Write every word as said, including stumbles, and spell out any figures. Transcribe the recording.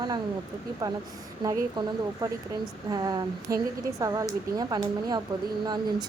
நாங்கள் உங்கள் திருப்பி பணம் நகையை கொண்டு வந்து ஒப்படைக்கிறேன்னு எங்ககிட்டே சவால் விட்டீங்க. பன்னெண்டு மணி ஆக போகுது, இன்னும் அஞ்சு நிமிஷம்.